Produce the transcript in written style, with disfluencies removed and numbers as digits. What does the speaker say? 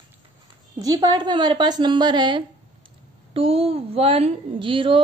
जी part में हमारे पास number है 2 1 0।